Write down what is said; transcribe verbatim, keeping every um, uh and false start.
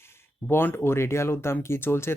Bond ও ready আলুর দাম কী চলছে?